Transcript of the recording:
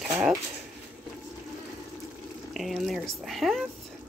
Cup. And there's the half.